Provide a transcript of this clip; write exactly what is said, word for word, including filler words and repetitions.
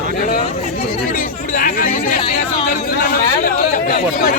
ఇప్పుడు ఇప్పుడు దాకా ఇన్వెస్టిగేషన్ జరుగుతుందన్న విషయం ఎవరు చెప్పలేదు.